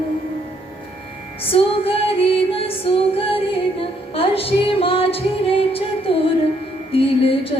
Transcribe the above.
सुगरीन सुगरीन अशी माझी रे चतुर तिले.